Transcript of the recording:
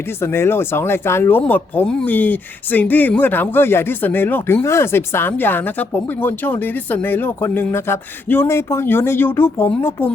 ที่สุดในโลก2รายการรวมหมดผมมีสิ่งที่เมื่อถามก็ใหญ่ที่สุดในโลกถึง 53 อย่างนะครับ ผมเป็นคนโชคดีที่สุดในโลกคนหนึ่งนะครับ อยู่ใน YouTube ผมนพภูมิ